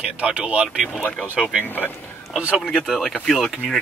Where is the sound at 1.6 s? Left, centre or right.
Left.